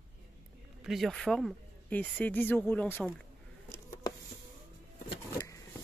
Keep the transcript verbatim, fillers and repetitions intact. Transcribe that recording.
Plusieurs formes et c'est dix euros l'ensemble.